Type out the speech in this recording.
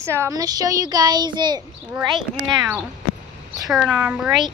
So I'm going to show you guys it right now. Turn on right.